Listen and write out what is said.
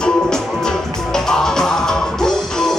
(no speech)